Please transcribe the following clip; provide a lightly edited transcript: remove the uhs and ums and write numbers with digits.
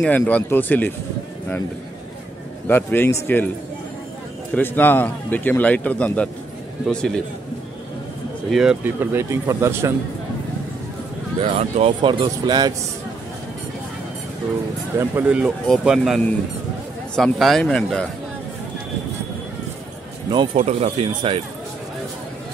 And one tulsi leaf, and that weighing scale, Krishna became lighter than that tulsi leaf. So here people waiting for darshan. They want to offer those flags. So temple will open on some time and no photography inside.